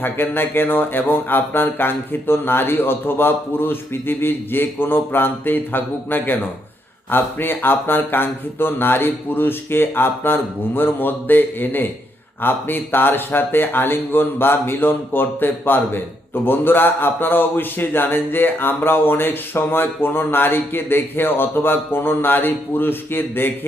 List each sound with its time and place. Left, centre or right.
0.0 s speech: left